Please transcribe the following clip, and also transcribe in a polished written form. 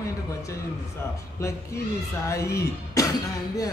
Ende kwa chai ni sawa, lakini saa hii naambia.